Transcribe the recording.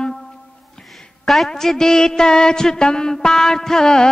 कच्चिदेतच्छ्रुतं Partha.